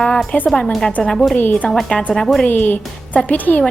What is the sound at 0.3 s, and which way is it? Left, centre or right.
Speech, left.